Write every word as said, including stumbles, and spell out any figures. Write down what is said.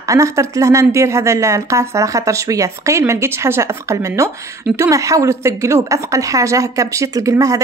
أنا اخترت لهنا ندير هذا القارص على خاطر شوية ثقيل، ما لقيتش حاجة اثقل منه. نتوما حاولوا تثقلوه باثقل حاجة هكا باش يطلق الماء هذاك.